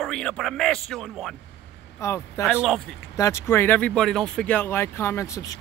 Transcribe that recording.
Arena, but a masculine one. Oh, I loved it. That's great. Everybody, don't forget, like, comment, subscribe.